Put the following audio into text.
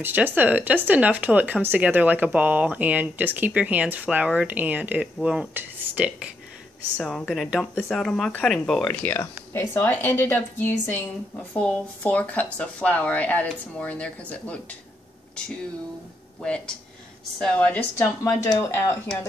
It's just enough till it comes together like a ball, and just keep your hands floured and it won't stick. So I'm gonna dump this out on my cutting board here. Okay, so I ended up using a full 4 cups of flour. I added some more in there because it looked too wet. So I just dumped my dough out here on the